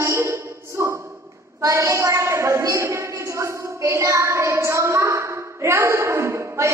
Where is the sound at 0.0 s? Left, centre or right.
Right.